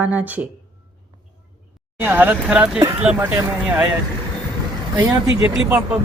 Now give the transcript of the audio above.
છે. અહીંયા હાલત ખરાબ છે એટલા માટે અમે અહીંયા આવ્યા છીએ. અહીંયાથી જેટલી પણ